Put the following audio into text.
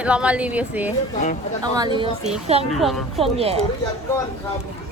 เรามารีวิวสิ เรามารีวิวสิเครื่องแหย่ สุริยันก้อนคำ